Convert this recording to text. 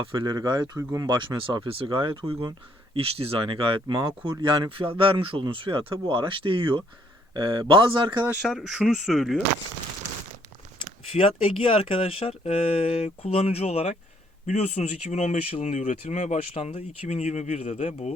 Mesafeleri gayet uygun, baş mesafesi gayet uygun, iç dizaynı gayet makul. Yani vermiş olduğunuz fiyata bu araç değiyor. Bazı arkadaşlar şunu söylüyor. Fiat Egea arkadaşlar kullanıcı olarak biliyorsunuz 2015 yılında üretilmeye başlandı. 2021'de de bu.